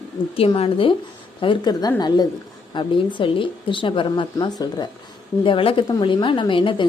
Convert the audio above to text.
முக்கியமானது, தவிர்க்கிறது தான் நல்லது அப்படின்னு சொல்லி கிருஷ்ண பரமாத்மா சொல்கிறார். இந்த விளக்கத்து மூலிமா நம்ம என்ன